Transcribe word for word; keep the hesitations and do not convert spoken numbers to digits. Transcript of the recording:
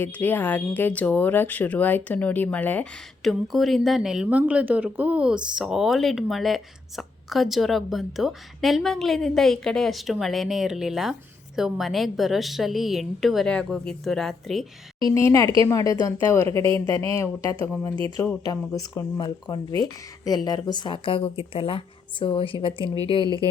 ಇದ್ವಿ. ಹಾಗೆ ಜೋರಾಗಿ ಶುರುವಾಯಿತು ನೋಡಿ ಮಳೆ. ತುಮಕೂರಿಂದ ನೆಲಮಂಗ್ಲದವರೆಗೂ ಸಾಲಿಡ್ ಮಳೆ, ಸಖತ್ ಜೋರಾಗಿ ಬಂತು. ನೆಲಮಂಗ್ಲದಿಂದ ಈ ಕಡೆ ಅಷ್ಟು ಮಳೆನೇ ಇರಲಿಲ್ಲ. ಸೊ ಮನೆಗೆ ಬರೋಷ್ಟರಲ್ಲಿ ಎಂಟೂವರೆ ಆಗೋಗಿತ್ತು ರಾತ್ರಿ. ಇನ್ನೇನು ಅಡುಗೆ ಮಾಡೋದು ಅಂತ ಹೊರಗಡೆಯಿಂದನೇ ಊಟ ತೊಗೊಂಬಂದಿದ್ರು. ಊಟ ಮುಗಿಸ್ಕೊಂಡು ಮಲ್ಕೊಂಡ್ವಿ. ಎಲ್ಲರಿಗೂ ಸಾಕಾಗೋಗಿತ್ತಲ್ಲ. ಸೊ ಇವತ್ತಿನ ವಿಡಿಯೋ ಇಲ್ಲಿಗೆ.